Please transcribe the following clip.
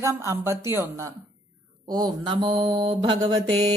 51. ഓം നമോ ഭഗവതേ.